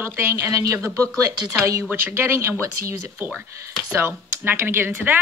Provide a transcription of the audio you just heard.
Thing, and then you have the booklet to tell you what you're getting and what to use it for. So, not gonna get into that.